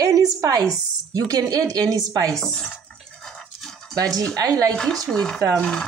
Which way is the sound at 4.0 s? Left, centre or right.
Right.